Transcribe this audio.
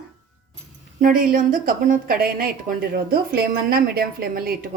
ನೋಡಿ, ಇಲ್ಲೊಂದು ಕಬ್ಬಿಣದ ಕಡೆಯನ್ನು ಇಟ್ಕೊಂಡಿರೋದು. ಫ್ಲೇಮನ್ನು ಮೀಡಿಯಮ್ ಫ್ಲೇಮಲ್ಲಿ ಇಟ್ಕೊಂಡು.